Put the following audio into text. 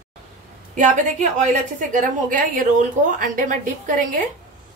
यहाँ पे देखिए ऑयल अच्छे से गर्म हो गया है। ये रोल को अंडे में डिप करेंगे।